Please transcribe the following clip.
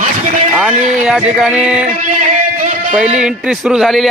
आणि या ठिकाणी पहिली एंट्री सुरू झालेली.